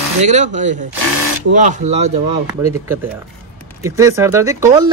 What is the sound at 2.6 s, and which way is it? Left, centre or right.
Speech, centre.